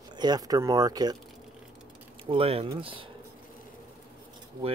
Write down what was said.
Aftermarket lens.